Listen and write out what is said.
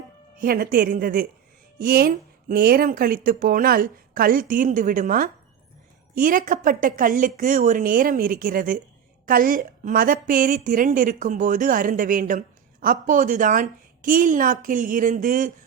என தெரிந்தது. ஏன் நேரம் கழித்து போனால் கல் தீர்ந்து விடுமா? இறக்கப்பட்ட கல்லுக்கு ஒரு நேரம் இருக்கிறது. கல் மதப்பேறி திரண்டிருக்கும் போது அருந்த வேண்டும். அப்போதுதான் கீழ் நாக்கில் இருந்து